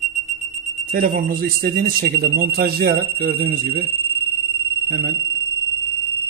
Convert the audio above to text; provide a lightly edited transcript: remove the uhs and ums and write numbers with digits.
Telefonunuzu istediğiniz şekilde montajlayarak gördüğünüz gibi hemen.